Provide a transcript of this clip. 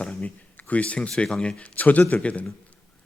사람이 그의 생수의 강에 젖어들게 되는.